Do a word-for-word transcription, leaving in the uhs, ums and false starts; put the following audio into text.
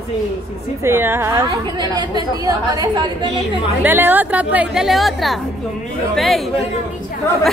Sin, sin cifra. Sí, ajá. Ay, es que no había entendido, por eso ahorita le entendí. Dele otra, Pey, dele otra. Pey.